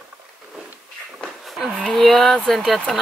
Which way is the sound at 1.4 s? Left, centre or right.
Centre.